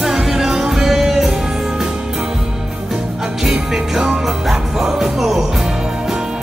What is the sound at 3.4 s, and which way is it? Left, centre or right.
Music, centre.